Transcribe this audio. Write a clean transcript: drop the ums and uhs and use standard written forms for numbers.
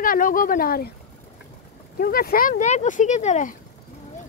का लोगो बना रहे हैं, क्योंकि सेम देख उसी की तरह है।